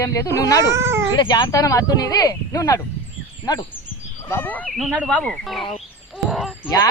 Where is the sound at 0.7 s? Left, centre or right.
Right.